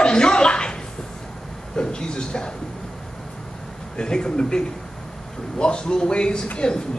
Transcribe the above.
In your life. Because Jesus tapped him. Then here come the biggie. So he walks a little ways again from the